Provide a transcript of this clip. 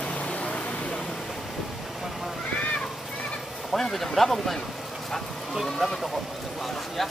Tokonya sampai jam berapa bukanya? Hah? Sampai jam berapa toko? Ya.